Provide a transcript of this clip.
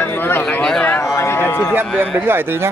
Em xin phép em đứng dậy tí nhá.